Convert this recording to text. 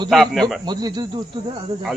ಸ್ಥಾಪನೆ ಮಾಡಿ. ಮೊದಲು ಇದ್ದು ಅದು.